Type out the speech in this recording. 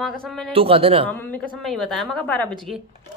माँ कसम मैंने तू कहा देना। हाँ मम्मी कसम मैं ही बताया, मैं कहा 12 बज गए।